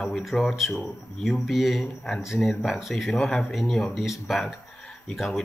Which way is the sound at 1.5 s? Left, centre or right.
Centre.